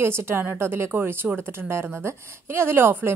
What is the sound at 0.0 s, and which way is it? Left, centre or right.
A woman's voice, right.